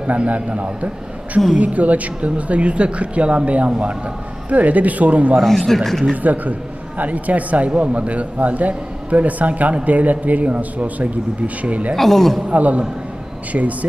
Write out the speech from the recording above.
Öğretmenlerden aldık. Çünkü ilk yola çıktığımızda %40 yalan beyan vardı. Böyle de bir sorun var aslında. %40. %40. Yani ihtiyaç sahibi olmadığı halde böyle sanki hani devlet veriyor nasıl olsa gibi bir şeyle alalım. Alalım şeysi.